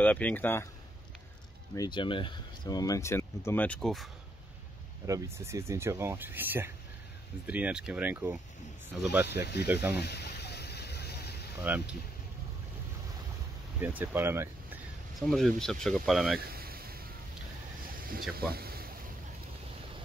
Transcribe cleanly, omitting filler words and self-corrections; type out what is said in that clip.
Pogoda piękna. My idziemy w tym momencie do domeczków robić sesję zdjęciową oczywiście z drineczkiem w ręku. No zobaczcie, jaki widok za mną. Palemki. Więcej palemek. Co może być lepszego palemek? I ciepła.